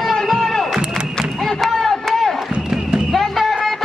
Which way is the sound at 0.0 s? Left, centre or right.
Centre.